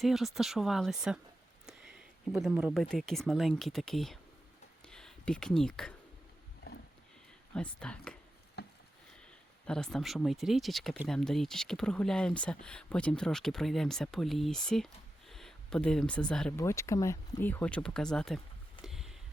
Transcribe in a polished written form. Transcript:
Всі розташувалися. І будемо робити якийсь маленький такий пікнік. Ось так. Зараз там шумить річечка, підемо до річечки, прогуляємося, потім трошки пройдемося по лісі, подивимося за грибочками і хочу показати.